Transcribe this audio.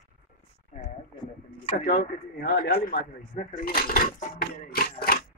چوک حال حال ماچ۔